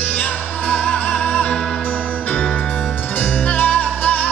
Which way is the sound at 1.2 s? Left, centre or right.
Left.